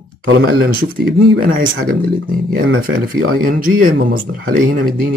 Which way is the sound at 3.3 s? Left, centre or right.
Right.